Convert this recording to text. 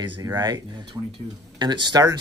Right? Yeah, 22. And it started